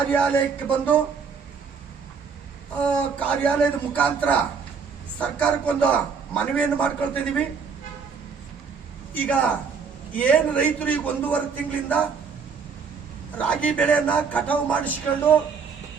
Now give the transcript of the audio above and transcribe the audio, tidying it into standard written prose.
ಕಾರ್ಯಾಲಯಕ್ಕೆ ಬಂದು ಕಾರ್ಯಾಲಯದ ಮುಖಾಂತರ ಸರ್ಕಾರಕ್ಕೊಂದು ಮನವಿಯನ್ನು ಮಾಡ್ಕೊಳ್ತಿದ್ದೀವಿ. ಈಗ ಏನು ರೈತರು ಈಗ 1.5 ತಿಂಗಳಿಂದ ರಾಗಿ ಬೆಳೆಯನ್ನ ಕಟಾವು ಮಾಡಿಸ್ಕೊಂಡು.